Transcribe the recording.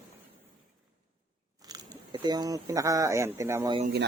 Ito yung pinaka, ayan, tingnan mo yung